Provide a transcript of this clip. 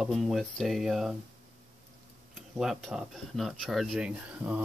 Problem with a laptop not charging.